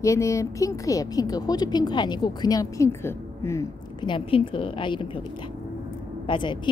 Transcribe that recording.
얘는 핑크예요. 핑크. 호주 핑크 아니고 그냥 핑크. 그냥 핑크. 아, 이름표 여기 있다. 맞아요.